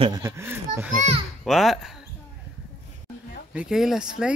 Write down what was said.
What? Michaela's playing.